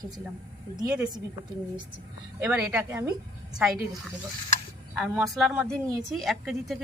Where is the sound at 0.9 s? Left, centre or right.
Centre.